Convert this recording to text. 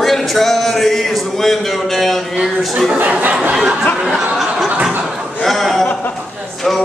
We're going to try to ease the window down here, see if we can get to it. All right. So.